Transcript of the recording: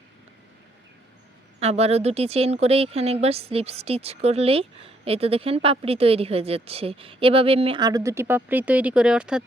আবারও দুটি চেন করে এখানে একবার স্লিপ স্টিচ করলেই এই তো দেখেন পাপড়ি তৈরি হয়ে যাচ্ছে। এভাবে আমি আরও দুটি পাপড়ি তৈরি করে, অর্থাৎ